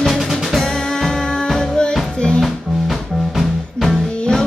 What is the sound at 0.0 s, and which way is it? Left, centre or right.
Music, centre.